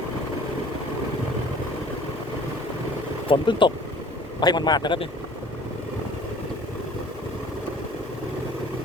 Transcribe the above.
ฝนเพิ่งตก ไปหมาดๆนะครับนี่